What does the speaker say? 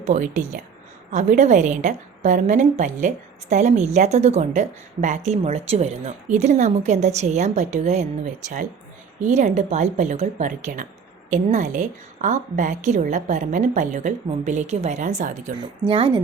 പോയിട്ടില്ല. അവിടെ വരേണ്ട പെർമനൻറ്റ് പല്ല് സ്ഥലമില്ലാത്തത് കൊണ്ട് ബാക്കിൽ മുളച്ചു വരുന്നു. ഇതിൽ നമുക്ക് എന്താ ചെയ്യാൻ പറ്റുക എന്ന് വെച്ചാൽ ഈ രണ്ട് പാൽപ്പല്ലുകൾ പറിക്കണം. എന്നാലേ ആ ബാക്കിലുള്ള പെർമനൻറ്റ് പല്ലുകൾ മുമ്പിലേക്ക് വരാൻ സാധിക്കുള്ളൂ. ഞാൻ.